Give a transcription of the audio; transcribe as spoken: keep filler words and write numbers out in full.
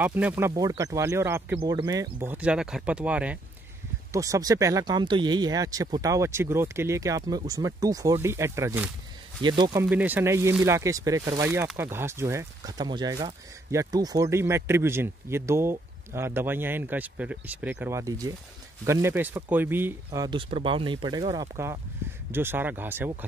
आपने अपना बोर्ड कटवा लिया और आपके बोर्ड में बहुत ज़्यादा खरपतवार हैं, तो सबसे पहला काम तो यही है अच्छे फुटाव अच्छी ग्रोथ के लिए कि आप में उसमें to four D atrazine, ये दो कॉम्बिनेशन है, ये मिला के स्प्रे करवाइए, आपका घास जो है ख़त्म हो जाएगा। या to four D मेट्रीब्यूजिन, ये दो दवाइयाँ हैं, इनका स्प्रे स्प्रे करवा दीजिए। गन्ने पे इस पर कोई भी दुष्प्रभाव नहीं पड़ेगा और आपका जो सारा घास है वो खत्म।